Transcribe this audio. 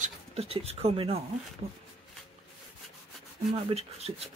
That it's coming off, but it might be because it's